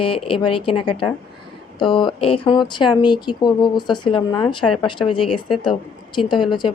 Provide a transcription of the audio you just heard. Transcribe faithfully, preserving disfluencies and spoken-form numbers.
এবারে কেনাকাটা। তো এখন হচ্ছে আমি কি করব বুঝতেছিলাম না, সাড়ে পাঁচটা বেজে গেছে। তো চিন্তা হলো যে।